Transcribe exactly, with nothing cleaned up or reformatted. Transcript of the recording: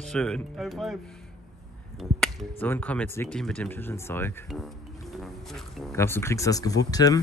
Schön. High five. So, und komm, jetzt leg dich mit dem Tisch ins Zeug. Glaubst du, kriegst das gewuppt, Tim?